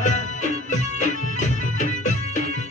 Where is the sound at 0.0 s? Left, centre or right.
Left.